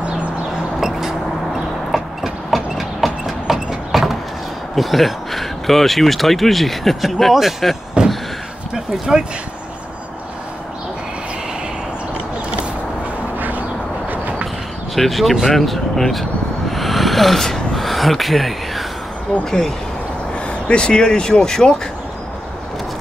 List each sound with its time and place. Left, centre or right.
0.7 s vehicle: centre
1.9 s train: centre
4.7 s speech: centre
8.0 s a sound: centre
13.4 s a sound: right
15.0 s speech: centre
16.7 s gasp: centre
20.3 s speech: left